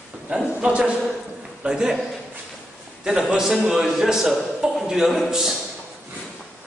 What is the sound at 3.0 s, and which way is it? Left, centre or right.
Speech, centre.